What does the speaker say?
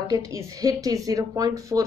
Target is hit is 0.4.